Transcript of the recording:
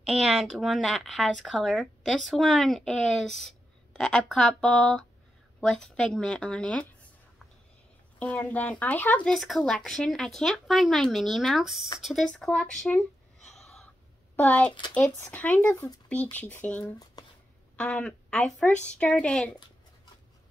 And one that has color. This one is the Epcot ball with Figment on it. And then I have this collection. I can't find my Minnie Mouse to this collection, but it's kind of a beachy thing. I first started